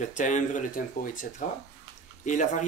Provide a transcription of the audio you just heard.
Le timbre, le tempo, etc. Et la